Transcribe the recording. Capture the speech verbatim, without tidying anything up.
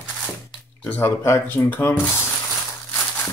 This is how the packaging comes.